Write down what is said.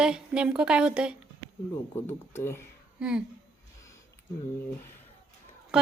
नेमकं काय होतंय? डोकं दुखतंय. हं.